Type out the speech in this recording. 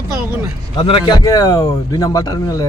আপনারা কি আগে 2 নাম্বার টার্মিনালে?